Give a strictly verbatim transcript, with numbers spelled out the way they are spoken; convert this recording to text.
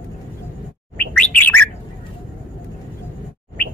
(no speech)